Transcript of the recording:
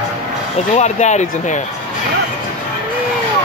There's a lot of daddies in here.